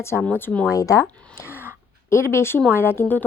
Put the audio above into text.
চামচ ময়দা। এর বেশি ময়দা কিন্তু।